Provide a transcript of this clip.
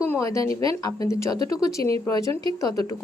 ময়দা নেবেন, আপনাদের যতটুকু চিনির প্রয়োজন ঠিক ততটুকু।